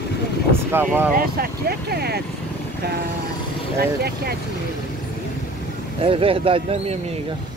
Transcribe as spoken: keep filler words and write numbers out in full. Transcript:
Os cavalos. Essa aqui é quieto. É. Aqui é quieto mesmo. É verdade, né, minha amiga?